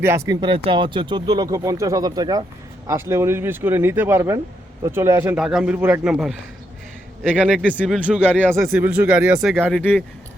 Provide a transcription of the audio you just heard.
Asking price চাওয়া হচ্ছে 14,50,000 টাকা। আসলে 19-20 করে নিতে পারবেন। তো চলে আসেন ঢাকা মিরপুর 1 নম্বর। এখানে একটি সিভিল শু গাড়ি আছে, সিভিল শু গাড়ি আছে। গাড়িটি